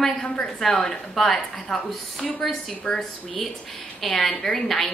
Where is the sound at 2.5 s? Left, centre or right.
Centre.